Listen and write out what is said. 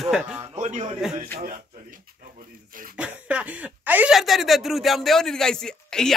Hodi hodi. Actually, nobody's inside here. I usually tell you the truth. I'm the only guy here.